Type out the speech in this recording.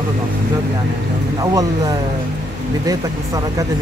ابدا، عن جد يعني من أول بدايتك بستار أكاديمي.